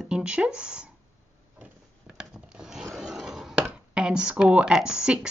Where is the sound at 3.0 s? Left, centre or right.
Centre.